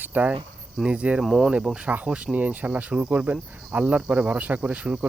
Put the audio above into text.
নিজের মন এবং সাহস নিয়ে ইনশাল্লাহ শুরু করবেন, আল্লাহর পরে ভরসা করে শুরু করবেন।